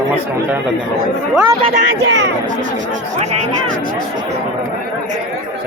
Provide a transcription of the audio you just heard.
సమస్యలు ఉంటాయంట దీనిలో.